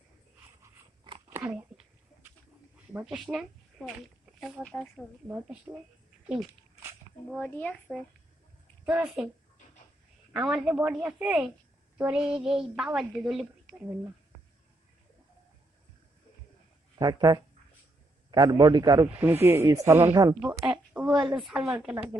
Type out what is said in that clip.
আরে ভয় পাস না, একটা কথা শোন। ভয় পাস না। কি বডি আছে তোর? আছে আমার যে বডি আছে, তোর এই বাবার দিয়ে দলি পারবেন না। থাক থাক, কার বডি কারো। তুমি কি সালমান খান? ও হলো সালমান খান।